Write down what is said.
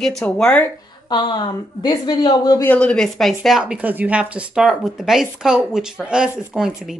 Get to work. This video will be a little bit spaced out because you have to start with the base coat, which for us is going to be